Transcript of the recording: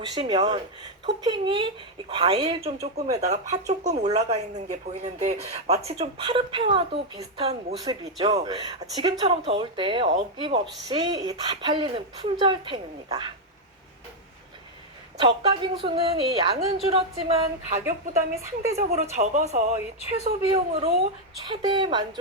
보시면 토핑이 이 과일 좀 조금에다가 파 조금 올라가 있는 게 보이는데 마치 좀 파르페와도 비슷한 모습이죠. 네. 지금처럼 더울 때 어김없이 다 팔리는 품절템입니다. 저가 빙수는 이 양은 줄었지만 가격 부담이 상대적으로 적어서 이 최소 비용으로 최대 만족.